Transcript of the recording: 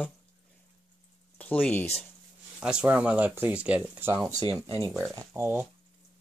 Please. I swear on my life, please get it, because I don't see him anywhere at all.